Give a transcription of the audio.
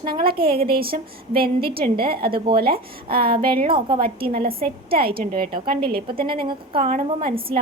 കഷ്ണങ്ങളൊക്കെ ഏകദേശം വെന്തിട്ടുണ്ട്. അതുപോലെ വെള്ളമൊക്കെ വറ്റി നല്ല സെറ്റായിട്ടുണ്ട് കേട്ടോ. കണ്ടില്ലേ, ഇപ്പോൾ തന്നെ നിങ്ങൾക്ക് കാണുമ്പോൾ മനസ്സിലാവും.